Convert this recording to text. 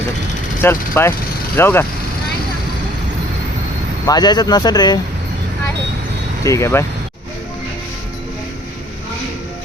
चल बाय, जाऊ का? माझ्या ह्याच्यात नसेल रे. आहे. ठीक आहे, बाय.